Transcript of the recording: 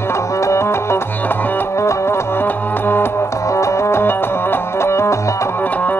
(no speech)